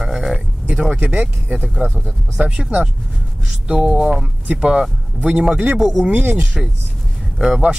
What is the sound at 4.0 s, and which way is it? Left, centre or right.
Speech, centre.